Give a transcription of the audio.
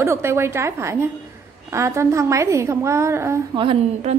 Được tay quay trái phải nha. Trên thân máy thì không có ngoại hình trên.